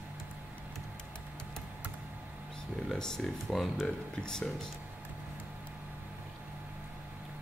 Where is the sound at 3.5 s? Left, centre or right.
Centre.